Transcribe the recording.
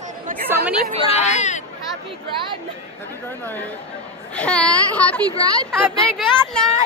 So many friends. Happy grad night. Happy grad night. Happy grad. Happy grad night.